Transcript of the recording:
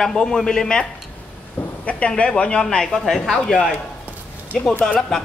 140 mm. Các chân đế vỏ nhôm này có thể tháo rời, giúp motor lắp đặt.